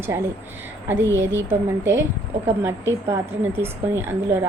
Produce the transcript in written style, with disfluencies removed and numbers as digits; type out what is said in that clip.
అది ఏ దీపం అంటే ఒక మట్టి పాత్రను తీసుకొని అందులో.